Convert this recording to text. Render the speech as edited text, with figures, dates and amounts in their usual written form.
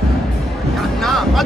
না।